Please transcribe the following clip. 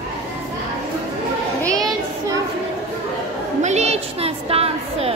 Рельсы. Млечная станция.